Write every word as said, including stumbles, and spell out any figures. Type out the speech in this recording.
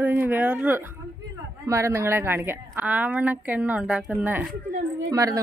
കഴിഞ്ഞ് വേറൊരു മരം നിങ്ങളെ കാണിക്കാം. ആവണക്കെണ്ണ ഉണ്ടാക്കുന്ന മരം.